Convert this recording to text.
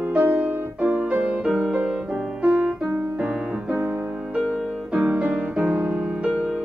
(no speech)